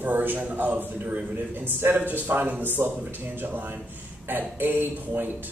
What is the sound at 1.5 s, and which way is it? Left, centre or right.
Speech, right.